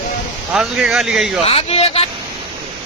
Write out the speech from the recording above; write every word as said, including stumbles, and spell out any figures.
अजून एक आली काही? अजून एक.